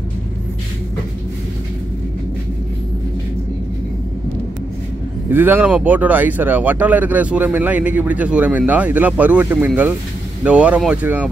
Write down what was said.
இதுதாங்க நம்ம போட்டோட ஐசரை. வட்டால இருக்கிற சூறை மீன்லாம் இன்றைக்கி பிடிச்ச சூறை மீன் தான். இதெல்லாம் பருவட்டு மீன்கள் இந்த ஓரமாக வச்சுருக்காங்க.